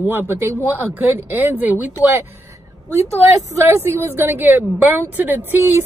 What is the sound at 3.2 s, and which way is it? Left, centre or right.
A woman's voice, right.